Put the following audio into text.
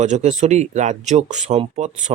গজকেশরী রাজযোগ সম্পদ।